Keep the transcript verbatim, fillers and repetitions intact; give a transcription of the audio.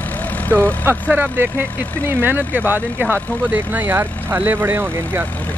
तो अक्सर आप देखें इतनी मेहनत के बाद इनके हाथों को देखना यार, छाले पड़े होंगे इनके हाथों पे।